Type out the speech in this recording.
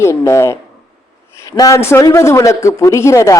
என்ன? நான் சொல்வது உனக்கு புரிகிறதா?